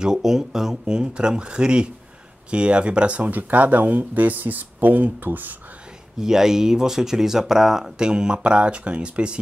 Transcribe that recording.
De Om Am Um Tram Hri, que é a vibração de cada um desses pontos. E aí você utiliza para... Tem uma prática em específico.